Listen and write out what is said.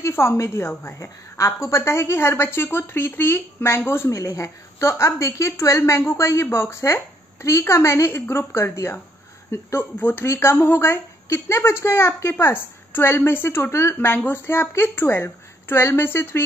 की फॉर्म में दिया हुआ है। आपको पता है कि हर बच्चे को 3 3 मैंगोज मिले हैं। तो अब देखिए 12 मैंगो का ये बॉक्स है, 3 का मैंने एक ग्रुप कर दिया तो वो 3 कम हो गए। कितने बच गए आपके पास? 12 में से टोटल मैंगोज थे आपके 12, 12 में से 3।